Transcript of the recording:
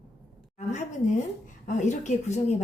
다음 화분은 이렇게 구성해.